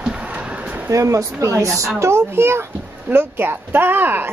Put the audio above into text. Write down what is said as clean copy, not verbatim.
There must be a stove here. Look at that.